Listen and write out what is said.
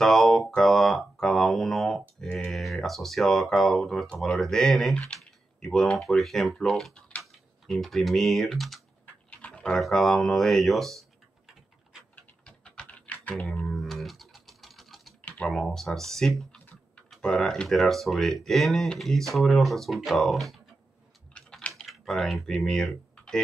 Cada uno asociado a cada uno de estos valores de n, y podemos, por ejemplo, imprimir para cada uno de ellos. Vamos a usar zip para iterar sobre n y sobre los resultados para imprimir.